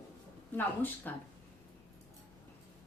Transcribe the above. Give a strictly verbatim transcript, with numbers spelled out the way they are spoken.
নমস্কার।